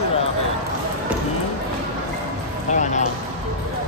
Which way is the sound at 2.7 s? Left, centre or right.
Left.